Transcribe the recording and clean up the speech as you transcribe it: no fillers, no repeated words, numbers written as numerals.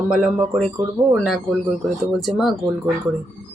লম্বা লম্বা করে করব না গোল গোল করে? তো বলছে মা গোল গোল করে।